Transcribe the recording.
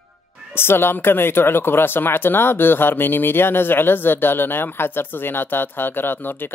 ሰላም፣ ከመይ ትውዕሉ ክቡራት ሰማዕትና? ብሃርሜኒ ሚድያ ነዚ ዕለት ዘዳለናዮም ሓፀርቲ ዜናታት ሃገራት ኖርዲክ።